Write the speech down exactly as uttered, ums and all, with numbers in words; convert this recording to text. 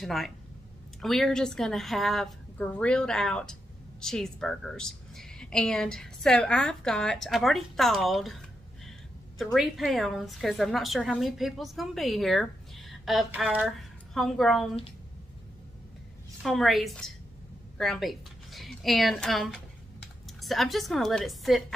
Tonight, we are just gonna have grilled out cheeseburgers. And so I've got, I've already thawed three pounds, 'cause I'm not sure how many people's gonna be here, of our homegrown, home-raised ground beef. And, um, so I'm just gonna let it sit